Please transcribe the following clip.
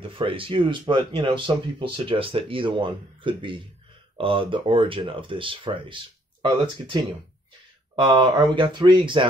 The phrase used, but you know, some people suggest that either one could be the origin of this phrase. All right, let's continue. All right, we got three examples.